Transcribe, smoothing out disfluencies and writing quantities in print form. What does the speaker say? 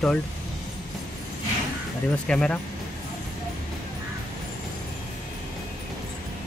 Installed reverse camera.